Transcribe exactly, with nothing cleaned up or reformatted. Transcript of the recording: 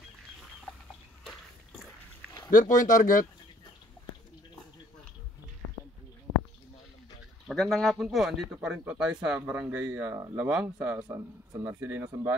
Clear po yung target. Magandang hapon po. Andito pa rin po tayo sa Barangay uh, Lawang sa San, San Marcelino, Zambales.